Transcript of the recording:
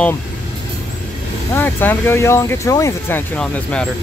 Alright, time to go yell and get Trillian's attention on this matter.